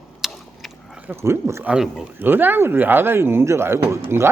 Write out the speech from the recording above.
그게 뭐, 아니, 뭐, 여당이 야당이 문제가 아니고, 인간.